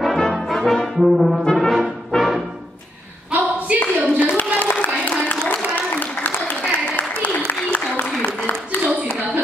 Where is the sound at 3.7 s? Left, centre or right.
Right.